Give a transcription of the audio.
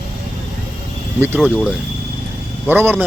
મિત્રો જોડે, બરોબર ને?